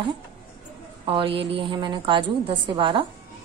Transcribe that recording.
है। और ये लिए हैं मैंने काजू 10 से 12।